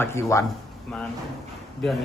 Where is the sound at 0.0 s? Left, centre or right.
Centre.